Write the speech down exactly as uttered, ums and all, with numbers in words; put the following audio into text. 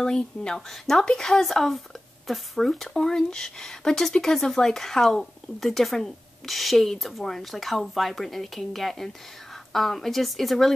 No. Not because of the fruit orange, but just because of like how the different shades of orange, like how vibrant it can get, and um, it just is a really